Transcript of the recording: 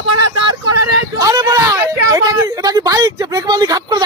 আরে বড়া, এটা কি বাইক যে ব্রেক মারলি ঘাট করে?